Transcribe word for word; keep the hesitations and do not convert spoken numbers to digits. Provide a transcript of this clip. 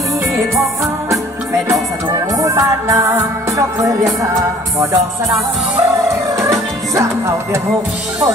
ของข้าแม่ดอกสโหนบ้านนาเราเคยเรียกข้าก็ดอกสะเดา เข้าเดือนหก